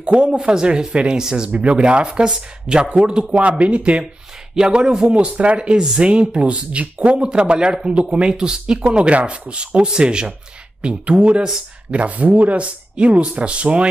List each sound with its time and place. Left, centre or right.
0.0 s speech: right
1.5 s speech: right